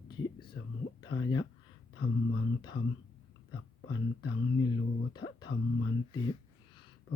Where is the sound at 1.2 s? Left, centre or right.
Centre.